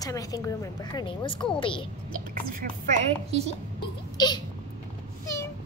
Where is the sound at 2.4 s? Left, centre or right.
Right.